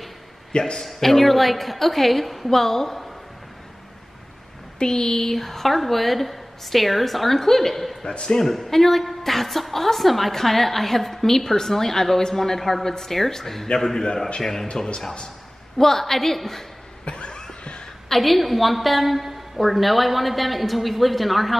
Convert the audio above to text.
Yes. And you're like, okay, well, the hardwood stairs are included. That's standard. And you're like, that's awesome. Me personally, I've always wanted hardwood stairs. I never knew that about Shannon until this house. Well, I didn't want them or know I wanted them until we've lived in our house.